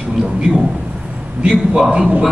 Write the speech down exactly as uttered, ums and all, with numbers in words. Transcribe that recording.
지금도 미국, 미국과 한국은.